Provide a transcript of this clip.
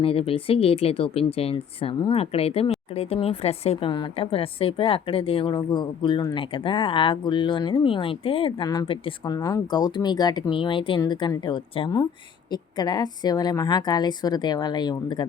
అయితే పిలిచి గేట్లు అయితే ఓపెన్ చేయించాము. అక్కడైతే మేము ఫ్రెష్ అయిపోయామన్నమాట. ఫ్రెష్ అయిపోయి అక్కడే దేవుడు గుళ్ళు ఉన్నాయి కదా, ఆ గుళ్ళు అనేది మేమైతే దండం పెట్టేసుకున్నాం. గౌతమి ఘాట్కి మేమైతే ఎందుకంటే వచ్చాము, ఇక్కడ శివలయ మహాకాళేశ్వర దేవాలయం ఉంది కదా.